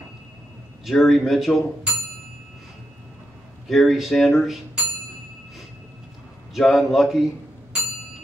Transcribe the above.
Jerry Mitchell, Gary Sanders, John Lucky.